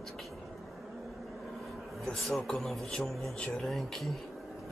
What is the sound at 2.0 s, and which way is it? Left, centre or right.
A man's voice, centre.